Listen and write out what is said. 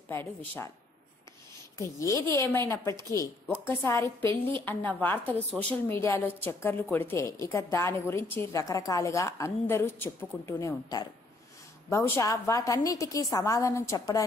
చెప్పాడు విశాల్. ఇక ఏది ఏమైనప్పటికీ ఒక్కసారి పెళ్లి అన్న వార్తలు సోషల్ మీడియాలో చక్కర్లు కొడితే ఇక దాని గురించి రకరకాలుగా అందరూ చెప్పుకుంటూనే ఉంటారు. బహుశా వాటన్నిటికీ సమాధానం చెప్పడానికి.